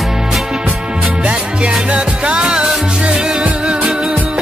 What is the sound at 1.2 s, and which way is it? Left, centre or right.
Music, right.